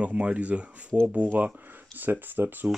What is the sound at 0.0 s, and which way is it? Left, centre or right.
Speech, right.